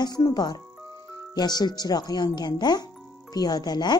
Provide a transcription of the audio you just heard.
Rasmi bor. Yashil chiroq yonganda piyodalar.